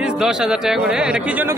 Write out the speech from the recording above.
10,000 টাকা করে। এটা কি জন্য?